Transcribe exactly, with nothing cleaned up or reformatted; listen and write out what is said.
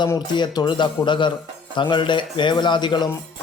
മൂർത്തിയെ തൊഴുത കുടകർ തങ്ങളുടെ വേവലാതികളും.